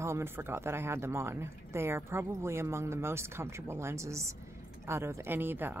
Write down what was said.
Home and forgot that I had them on. They are probably among the most comfortable lenses out of any that